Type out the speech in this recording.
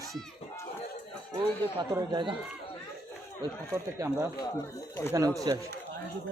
ওই যে পাথরের জায়গা, ওই পাথর থেকে আমরা ওইখানে উঠছি আর কি।